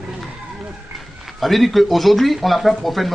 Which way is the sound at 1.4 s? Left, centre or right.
Centre.